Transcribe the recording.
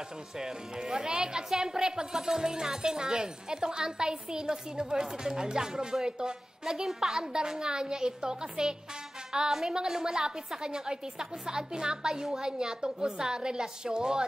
Siyang serye. Correct. At syempre, pagpatuloy natin ha, itong Anti-Silos University ni Jak Roberto, naging paandar nga niya ito kasi may mga lumalapit sa kanyang artista kung saan pinapayuhan niya tungkol sa relasyon.